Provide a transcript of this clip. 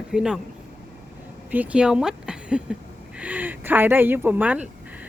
พี่น้อง พริกเหี่ยวหมด ขายได้อยู่ประมาณ